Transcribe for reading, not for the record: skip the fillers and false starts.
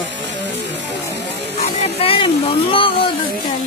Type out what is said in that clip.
아들 배는 못 먹어도.